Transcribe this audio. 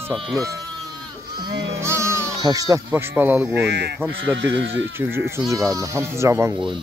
Satılır. 80 baş balalı qoyundur. Hamısı da birinci, ikinci, üçüncü qarnı. Hamısı cavan qoyundur.